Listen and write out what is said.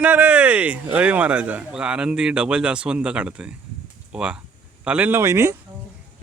ना रे अय महाराजा. बघा, आनंदी डबल जास्वंद काढतोय. वा, चालेल ना वहिनी?